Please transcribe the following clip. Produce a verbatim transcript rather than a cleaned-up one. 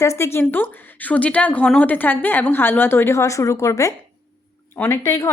আস্তে কিন্তু সুজিটা ঘন হতে থাকবে এবং হালুয়া তৈরি হওয়া শুরু করবে। অনেকটাই ঘন।